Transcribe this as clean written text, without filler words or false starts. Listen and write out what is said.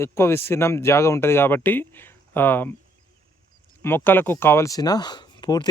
ఎక్కువ విస్తీర్ణం జాగా ఉంటుంది కాబట్టి మొక్కలకు కావలసిన పూర్తి.